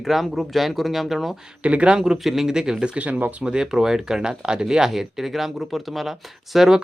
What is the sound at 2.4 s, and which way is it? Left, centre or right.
Speech, centre.